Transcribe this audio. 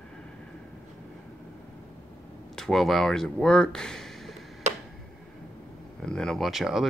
12 hours at work, and then a bunch of other